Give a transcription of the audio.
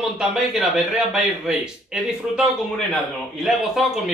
Mountain bike en la Berrea Bike Race. He disfrutado como un enano y la he gozado con mi